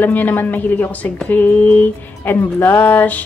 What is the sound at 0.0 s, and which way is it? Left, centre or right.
A woman's voice, left.